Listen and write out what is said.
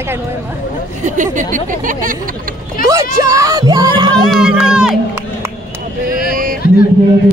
Good job, यार.